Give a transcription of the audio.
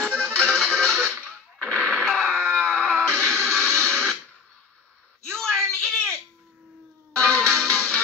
You are an idiot!